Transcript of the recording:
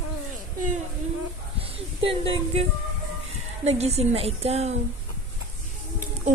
Talaga. Nagising na ikaw.